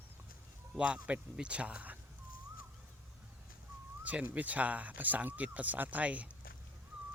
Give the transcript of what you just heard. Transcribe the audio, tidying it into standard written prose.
ว่าเป็นวิชา เช่นวิชาภาษาอังกฤษภาษาไทย